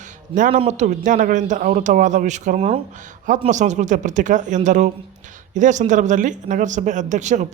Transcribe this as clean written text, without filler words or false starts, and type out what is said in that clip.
ಜ್ಞಾನ ಮತ್ತು ವಿಜ್ಞಾನಗಳಿಂದ ಆವೃತವಾದ ವಿಶ್ವಕರ್ಮನು ಆತ್ಮ ಸಂಸ್ಕೃತಿಯ ಪ್ರತೀಕ ಎಂದರು. ಇದೇ ಸಂದರ್ಭದಲ್ಲಿ ನಗರಸಭೆ ಅಧ್ಯಕ್ಷ.